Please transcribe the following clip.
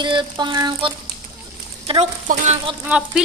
Pengangkut truk pengangkut mobil.